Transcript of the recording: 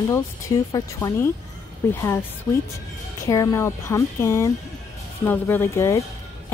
Candles, 2 for 20. We have sweet caramel pumpkin. Smells really good.